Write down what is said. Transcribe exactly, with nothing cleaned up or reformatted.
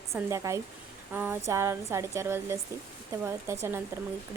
संध्याकाळी चार साडेचार वाजले असतील तेव्हा. त्याच्यानंतर मग इकडे.